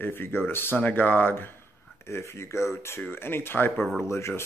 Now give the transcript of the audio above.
if you go to synagogue, if you go to any type of religious